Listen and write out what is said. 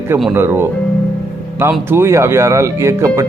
முன்வருவோம். நாம் தூய ஆவியாரால் இயக்கப்பட்டு.